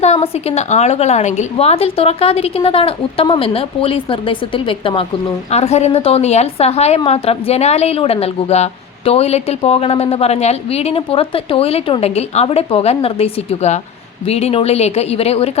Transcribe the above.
താമസിക്കുന്ന ആളുകളാണെങ്കിൽ വാതിൽ തുറക്കാതിരിക്കുന്നതാണ് ഉത്തമമെന്ന് പോലീസ് നിർദ്ദേശത്തിൽ വ്യക്തമാക്കുന്നു. അർഹരെന്ന് തോന്നിയാൽ സഹായം മാത്രം ജനാലയിലൂടെ നൽകുക. ടോയ്ലറ്റിൽ പോകണമെന്ന് പറഞ്ഞാൽ വീടിന് പുറത്ത് ടോയ്ലറ്റ് ഉണ്ടെങ്കിൽ അവിടെ പോകാൻ നിർദ്ദേശിക്കുക. വീടിനുള്ളിലേക്ക് ഇവരെ ഒരു